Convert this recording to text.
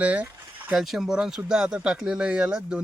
Calcium बोरॉनसुद्धा आता टाकलेलं आहे याला. दोन.